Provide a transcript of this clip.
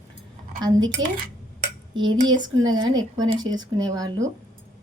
అందుకే ఏది చేసుకున్నా కానీ ఎక్కువనే చేసుకునేవాళ్ళు.